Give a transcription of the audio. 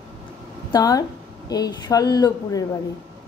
তাঁর এই শল্যপুরের বাড়ি।